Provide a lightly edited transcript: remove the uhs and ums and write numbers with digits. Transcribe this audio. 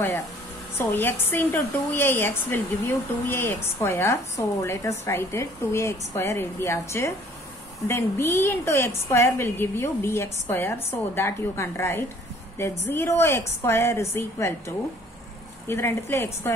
Square. So x into 2ax will give you 2ax square. So let us write it, 2ax square எழுதியாச்சு. Then b into x square will give you bx square. So that you can write that 0x square is equal to, இது ரெண்டுத்துல x square.